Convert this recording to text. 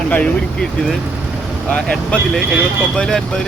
കഴിവ് എനിക്ക് കിട്ടിയത് 80-ല് 79-ല് 80-ല്.